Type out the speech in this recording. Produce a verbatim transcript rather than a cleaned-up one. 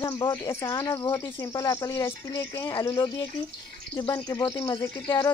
हम बहुत ही आसान और बहुत ही सिंपल आपके लिए रेसिपी लेके आए हैं आलू लोबिया की, जो बन के बहुत ही मज़े की तैयार।